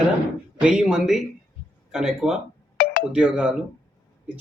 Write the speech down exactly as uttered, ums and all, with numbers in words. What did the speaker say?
వెయ్యి మంది కన్నా ఎక్కువ ఉద్యోగాలు.